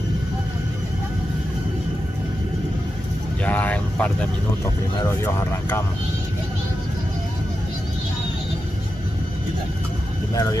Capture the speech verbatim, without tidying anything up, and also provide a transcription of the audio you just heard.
Ya en un par de minutos, primero Dios, arrancamos. Primero Dios.